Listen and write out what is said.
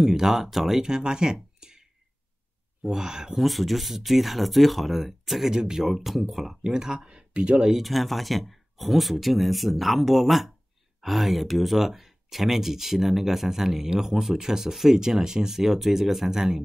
女的找了一圈发现，哇，红薯就是追他的最好的人，这个就比较痛苦了，因为他比较了一圈发现红薯竟然是 number one。哎呀，比如说前面几期的那个330，因为红薯确实费尽了心思要追这个330。